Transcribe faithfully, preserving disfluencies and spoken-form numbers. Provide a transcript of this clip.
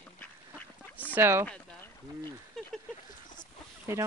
So they don't.